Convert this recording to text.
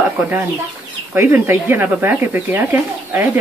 Ako ndani. Kwa hivyo nitaingia na baba yake peke yake aende.